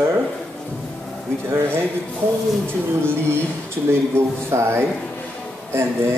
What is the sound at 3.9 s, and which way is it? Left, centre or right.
Speech, right.